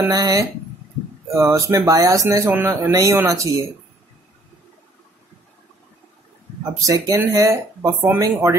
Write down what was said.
करना है, उसमें बायसनेस होना नहीं होना चाहिए। अब सेकंड है परफॉर्मिंग।